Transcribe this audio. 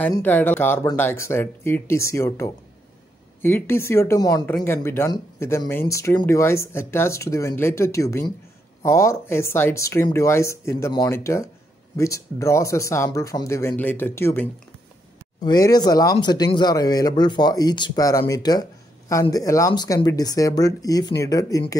End-tidal carbon dioxide, EtCO2. EtCO2 monitoring can be done with a mainstream device attached to the ventilator tubing or a side stream device in the monitor which draws a sample from the ventilator tubing. Various alarm settings are available for each parameter and the alarms can be disabled if needed in case